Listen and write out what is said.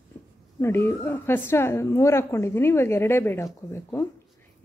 ನೋಡಿ, ಫಸ್ಟ್ 3 ಹಾಕ್ಕೊಂಡಿದ್ದೀನಿ, ಇವಾಗ 2 ಬೀಡ್ ಹಾಕ್ಕೋಬೇಕು.